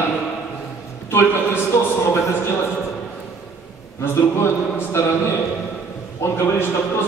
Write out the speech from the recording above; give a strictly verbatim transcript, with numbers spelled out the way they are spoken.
Только Христос смог это сделать. Но с другой стороны, Он говорит, что кто